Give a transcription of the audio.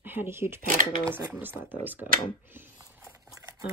I had a huge pack of those. I can just let those go.